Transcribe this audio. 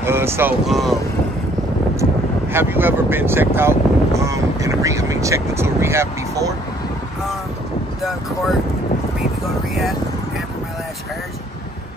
Have you ever been checked out checked into a rehab before? The court made me go to rehab after my last charge.